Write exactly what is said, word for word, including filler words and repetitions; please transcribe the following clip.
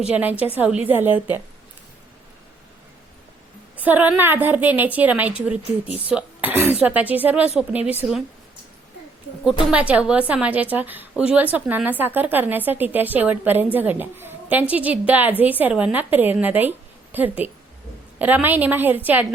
बहुजनांच्या सावली झाल्या होत्या. सर्वांना आधार देण्याची रमाईची वृत्ती होती. स्व स्वतःची सर्व स्वप्ने विसरून कुटुंबाच्या व समाजाच्या उज्ज्वल स्वप्नांना साकार करण्यासाठी त्या शेवटपर्यंत झगडल्या. त्यांची जिद्द आजही सर्वांना प्रेरणादायी ठरते. रमाईने माहेरचे आडनाव.